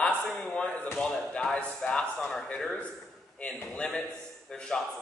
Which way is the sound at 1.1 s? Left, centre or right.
Centre.